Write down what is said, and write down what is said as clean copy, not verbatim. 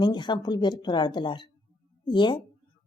Menga ham pul berib turardilar. Iye.